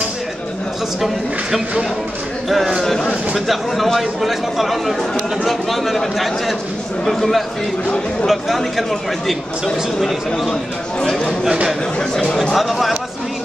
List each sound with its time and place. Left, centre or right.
2.8 s speech: centre
3.3 s speech: centre
12.0 s speech: centre
12.5 s speech: centre